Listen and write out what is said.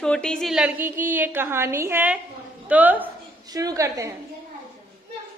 छोटी सी लड़की की ये कहानी है, तो शुरू करते हैं।